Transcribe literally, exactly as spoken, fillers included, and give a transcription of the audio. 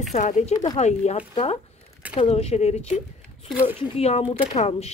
Sadece daha iyi hatta kalonşeler için. Sula, çünkü yağmurda kalmış.